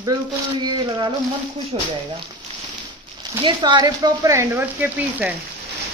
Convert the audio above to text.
बिल्कुल ये लगा लो, मन खुश हो जाएगा। ये सारे प्रॉपर हैंडवर्क के पीस हैं।